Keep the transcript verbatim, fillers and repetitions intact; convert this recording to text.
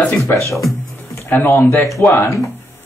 Nothing special. And on deck one,